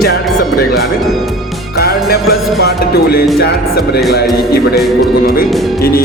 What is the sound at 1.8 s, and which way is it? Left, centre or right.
Music, left.